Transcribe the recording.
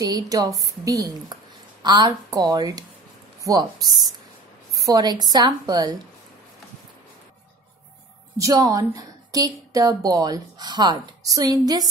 State of being are called verbs. For example, John kicked the ball hard. So in this